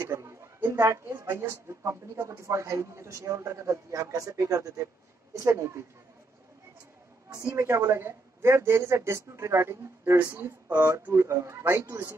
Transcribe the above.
करेंगे। In that case भैया company का तो डिफॉल्ट है ही नहीं, ये तो शेयर होल्डर का गलती है, हम कैसे पे कर देते, इसलिए नहीं पे किया। सी में क्या बोला गया, where there is a dispute regarding the receive to right to receive।